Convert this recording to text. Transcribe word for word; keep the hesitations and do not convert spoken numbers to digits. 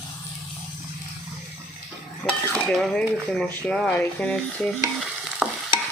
সব কিছু দেওয়া হয়ে গেছে মশলা। আর এখানে হচ্ছে।